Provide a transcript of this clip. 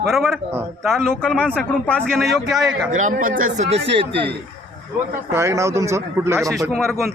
बरोबर? तर लोकल माणसाकडून पास घेणं योग्य आहे का? ग्रामपंचायत सदस्य येते. काय नाव तुमचं? कुठल्या ग्रामपंचायत? आशिष कुमार गोंद.